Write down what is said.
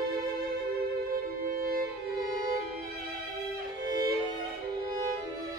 (no speech)